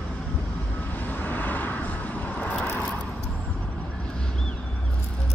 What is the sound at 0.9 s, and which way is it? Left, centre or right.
Vehicle, left.